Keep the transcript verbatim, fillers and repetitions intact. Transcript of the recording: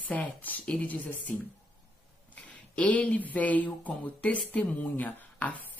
Sete, ele diz assim: Ele veio como testemunha a